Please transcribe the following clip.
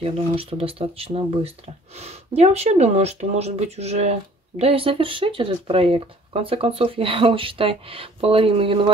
Я думаю, что достаточно быстро. Я вообще думаю, что, может быть, уже, да и завершить этот проект. В конце концов, я его, считай, половину января.